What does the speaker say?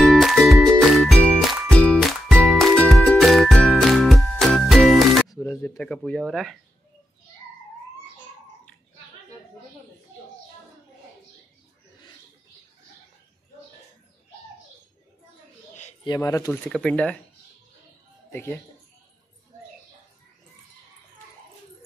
सूरज देवता का पूजा हो रहा है। ये हमारा तुलसी का पिंडा है, देखिए।